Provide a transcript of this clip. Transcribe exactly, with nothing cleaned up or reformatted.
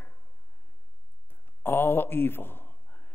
All evil.